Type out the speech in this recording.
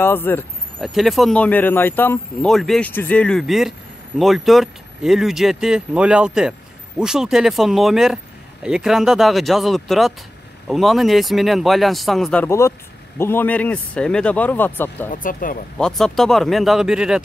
Азыр телефон номерин айтам: 0551 04 57 06. Ушул телефон номер экранда дагы жазылып турат. Унаанын ээси менен байланышсаңыздар болот. Бул номериңиз эмеде барбы, WhatsAppта? WhatsAppта бар. WhatsAppта бар. Мен дагы бир ирет.